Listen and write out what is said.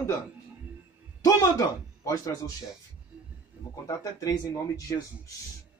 Mandando. Tô mandando. Pode trazer o chefe. Eu vou contar até três em nome de Jesus.